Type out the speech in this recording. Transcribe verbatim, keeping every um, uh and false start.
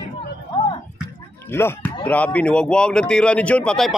Lah, grabe ni wagwag ng tira ni John, patay.